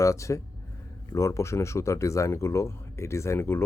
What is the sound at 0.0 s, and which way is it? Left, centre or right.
Speech, left.